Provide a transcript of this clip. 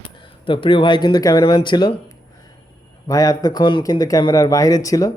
তো প্রিয় ভাই কিন্তু ক্যামেরাম্যান ছিল, ভাই এতক্ষণ কিন্তু ক্যামেরার বাইরে ছিল।